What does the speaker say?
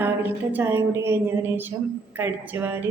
രാവിലത്തെ ചായ കുടി കഴിഞ്ഞതിന് ശേഷം കടിച്ചു വാരി.